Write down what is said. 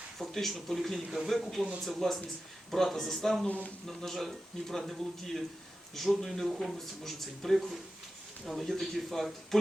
Фактично поліклініка викуплена, це власність брата Заставного. На жаль, мій брат не володіє жодною нерухомістю, може, це й прикро, але є такий факт.